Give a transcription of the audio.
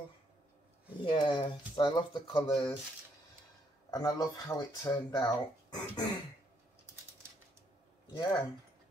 Yeah, so I love the colours and I love how it turned out. Yeah.